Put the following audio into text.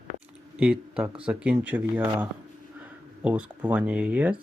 І так, закінчив я овоскопування яєць.